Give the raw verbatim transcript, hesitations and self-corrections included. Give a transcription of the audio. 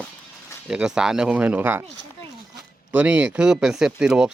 เอกสารเนี่ยผมเห็นหนูค่ะ ตัวนี้คือเป็น safety ระบบ